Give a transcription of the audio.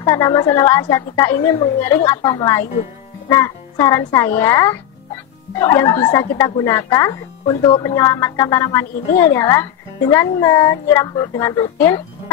Tanaman Santala asiatica ini mengering atau melayu. Nah, saran saya yang bisa kita gunakan untuk menyelamatkan tanaman ini adalah dengan menyiram dengan rutin.